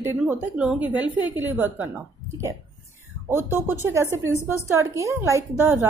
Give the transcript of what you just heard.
होता है लोगों के वेलफेयर के लिए वर्क करना, ठीक है। और तो कुछ एक ऐसे प्रिंसिपल स्टार्ट किए, लाइक the.